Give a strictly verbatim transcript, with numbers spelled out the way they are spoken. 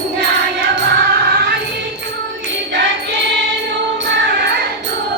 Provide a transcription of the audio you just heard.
ನ್ಯಾಯವಾಯಿತು ಇದಕ್ಕೇನು ಮತ್ತು.